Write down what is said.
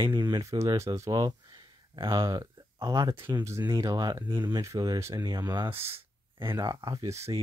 They need midfielders as well. A lot of teams need midfielders in the MLS, and obviously.